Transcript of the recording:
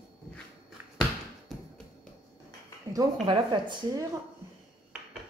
Et donc on va l'aplatir.